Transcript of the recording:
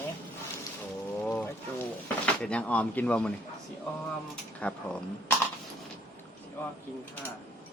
โอ้ ไปจู เห็นยังออมกินบ่มื้อนี้ สีออม ครับผม สีออมกินค่ะ